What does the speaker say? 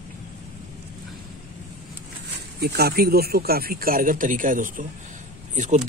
ये काफ़ी दोस्तों काफ़ी कारगर तरीका है दोस्तों। इसको।